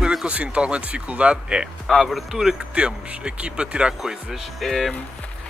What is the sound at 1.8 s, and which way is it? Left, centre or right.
Speech, centre.